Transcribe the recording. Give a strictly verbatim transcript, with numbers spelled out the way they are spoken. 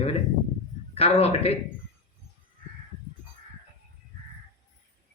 కర్ర ఒకటి.